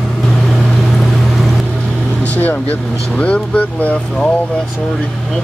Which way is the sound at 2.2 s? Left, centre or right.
Left.